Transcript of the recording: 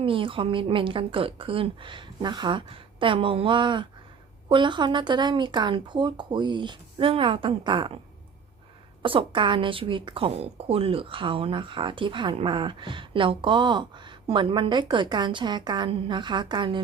มีcommitment กันเกิดขึ้นนะคะแต่มองว่า คุณและเขาน่าจะได้มีการพูดคุยเรื่องราวต่างๆ ประสบการณ์ในชีวิตของคุณหรือเขานะคะที่ผ่านมา แล้วก็เหมือนมันได้เกิดการแชร์กันนะคะการเรียน